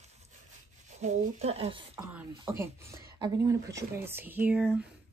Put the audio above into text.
Hold the F on. Okay, I really want to put you guys here.